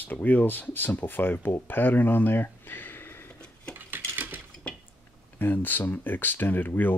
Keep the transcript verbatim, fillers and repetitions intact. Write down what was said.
The wheels, simple five bolt pattern on there, and some extended wheel.